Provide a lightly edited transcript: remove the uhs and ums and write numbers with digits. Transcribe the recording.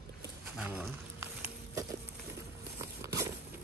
Ba muỗng.